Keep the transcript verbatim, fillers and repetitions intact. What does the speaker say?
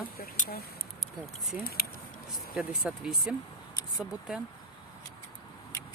Так, ці п'ятдесят вісім сабутен.